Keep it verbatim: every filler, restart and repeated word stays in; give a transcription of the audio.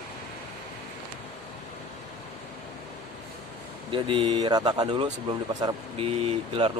Dia diratakan dulu sebelum dipasang, digelar dulu.